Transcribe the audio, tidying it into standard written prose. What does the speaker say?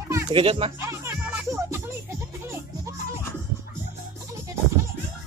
Dikejut mah.